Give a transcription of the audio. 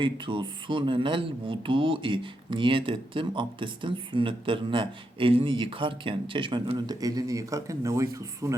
Sunenel vudu'i, niyet ettim abdestin sünnetlerine. Elini yıkarken, çeşmenin önünde elini yıkarken neveytu.